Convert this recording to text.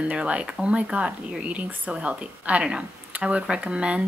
And they're like, oh my god, you're eating so healthy. I don't know. I would recommend.